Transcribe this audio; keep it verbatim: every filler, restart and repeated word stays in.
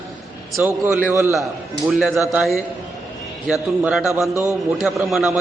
चौक लेवलला बोलल्या जात आहे. यातून मराठा बांधव मोठ्या प्रमाणामध्ये.